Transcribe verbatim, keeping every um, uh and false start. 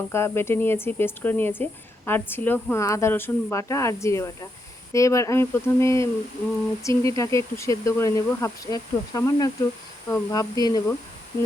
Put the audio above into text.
লঙ্কা বেটে নিয়েছি, পেস্ট করে নিয়েছি। আর ছিল আদা রসুন বাটা আর জিরে বাটা। তো এবার আমি প্রথমে চিংড়িটাকে একটু সেদ্ধ করে নেব, হাফ একটু সামান্য একটু ভাপ দিয়ে নেব।